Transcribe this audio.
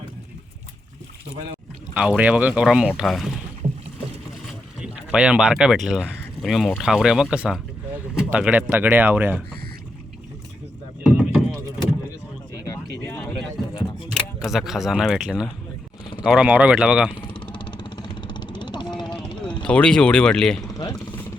आवऱ्या बघा कवरा मोठा. पहिल्या बारका भेटलेला, पण ह्यो मोठा आवऱ्या बघ कसा तगड्या तगड्या आवऱ्या. कसा खजाना भेटले ना. कवरा मावरा भेटला बघा. थोडीशी होडी पडली आहे.